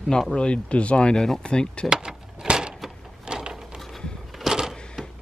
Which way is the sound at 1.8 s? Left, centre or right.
Centre.